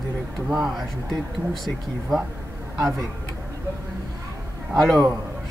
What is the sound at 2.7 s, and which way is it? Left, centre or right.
Speech, right.